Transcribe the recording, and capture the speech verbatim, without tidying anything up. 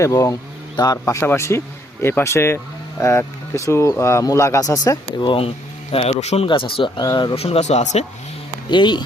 এবং তার পাশাপাশি এ পাশে আহ, কিছু আহ, মূলা গাছ আছে এবং আহ, রসুন গাছ আছে, আহ, রসুন গাছও আছে। এই।